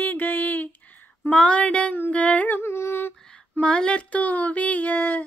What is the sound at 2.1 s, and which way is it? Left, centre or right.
Humming, left.